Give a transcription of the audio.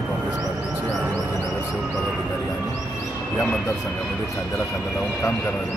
काँग्रेस पार्टीचे आजी माजी नगरसेवक, पदाधिकारी आणि या मतदारसंघामध्ये खांद्याला खांदा लावून काम करणारे.